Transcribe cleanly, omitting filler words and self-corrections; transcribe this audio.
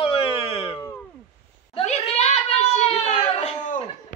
Зі святом!